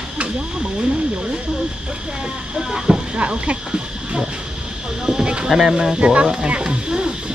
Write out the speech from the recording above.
Gió bụi nó vũ xuống. Rồi ok. Em của em.